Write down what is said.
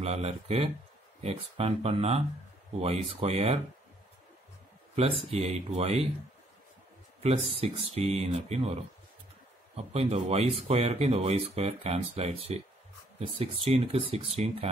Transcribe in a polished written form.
இருக்குது. எக்ஸ்பேண்ட் பண்ணால் y square plus 8y plus 16 அப்படின்னு வரும். அப்போ இந்த ஒய் ஸ்கொயருக்கு இந்த Y square cancel ஆயிடுச்சு, இந்த 16க்கு 16.